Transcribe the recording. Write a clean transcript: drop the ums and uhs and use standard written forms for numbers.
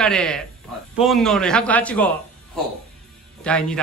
カレー、煩悩の108号第2弾。